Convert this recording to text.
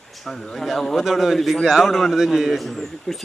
ಒಂಜಿ ಓದೋಡು ಒಂಜಿ ಡಿಗ್ರಿ ಆವಡು ಪಂಡದೊಂಜಿ. ಖುಷಿ.